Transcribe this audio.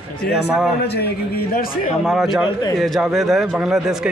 ये हमारा चाहिए क्योंकि इधर से हमारा ये जावेद है बांग्लादेश के।